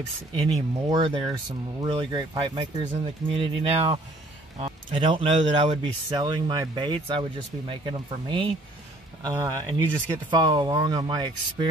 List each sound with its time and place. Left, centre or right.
0.8 s a man's voice: centre